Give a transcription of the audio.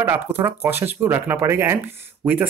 but आपको थोड़ा cautious view रखना पड़ेगा and with a